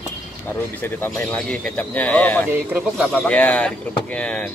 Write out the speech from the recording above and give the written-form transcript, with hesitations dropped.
Baru bisa ditambahin lagi kecapnya ya. Oh, mau dikerupuk nggak apa-apa? Ya, dikerupuknya.